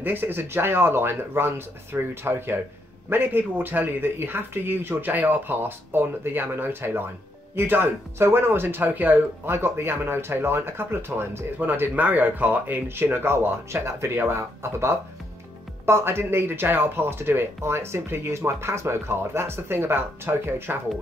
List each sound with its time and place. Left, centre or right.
0.0 s speech: right